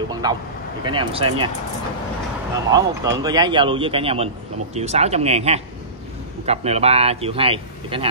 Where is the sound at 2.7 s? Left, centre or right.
Centre.